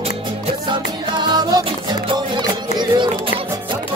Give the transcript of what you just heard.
Es a mi lado diciéndome te quiero.